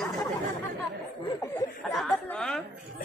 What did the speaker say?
அண்ணா.